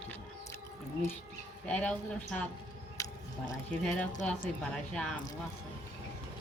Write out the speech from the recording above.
মিষ্টি পেয়ারাও যেরকম স্বাদ, বারাইশে পেয়ারাও তো আছে, বারাইশে আমও আছে।